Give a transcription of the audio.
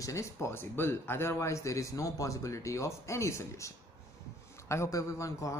is possible. Otherwise there is no possibility of any solution. I hope everyone got.